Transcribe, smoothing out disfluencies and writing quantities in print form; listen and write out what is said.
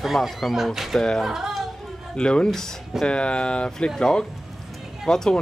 För matchen mot Lunds flicklag. Vad tror